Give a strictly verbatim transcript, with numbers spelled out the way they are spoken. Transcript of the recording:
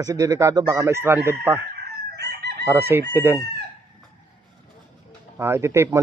Kasi delikado, baka ma-stranded pa. Para safety din. Ah, iti-tape mo.